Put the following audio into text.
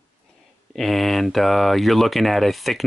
And you're looking at a thickness.